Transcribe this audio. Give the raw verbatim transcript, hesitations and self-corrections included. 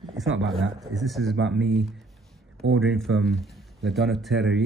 It's not about that. It's, this is about me ordering from the Donuterie.